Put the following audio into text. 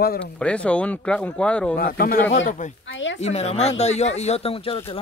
Por eso, un cuadro, una pintura. Tome la foto, pues. Y me la manda y yo tengo un chero que la